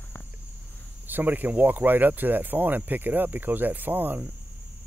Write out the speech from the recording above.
Somebody can walk right up to that fawn and pick it up because that fawn